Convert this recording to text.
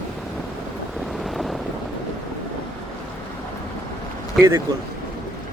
এই দেখুন।